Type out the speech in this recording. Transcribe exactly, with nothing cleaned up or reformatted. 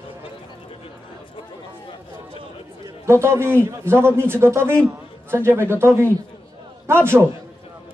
Gotowi? Zawodnicy gotowi? Sędziowie gotowi? Naprzód!